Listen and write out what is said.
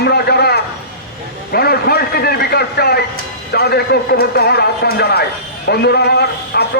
আমরা যারা গণসংস্কৃতির বিকাশ চাই তাদেরকে ঐক্যবদ্ধ হওয়ার আহ্বান জানাই। বন্ধুরা আমার, আপনারা।